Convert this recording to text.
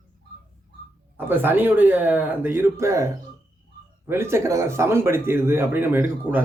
அப்போ சனியுடைய அந்த இருப்பை வெளிச்ச கிரகம் சமன்படுத்திடுது அப்படின்னு நம்ம எடுக்கக்கூடாது.